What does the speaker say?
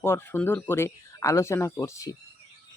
পর সুন্দর করে আলোচনা করছি।